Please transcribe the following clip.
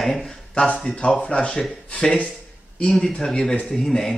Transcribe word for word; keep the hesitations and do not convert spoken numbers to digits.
Dass die Tauchflasche fest in die Tarierweste hinein.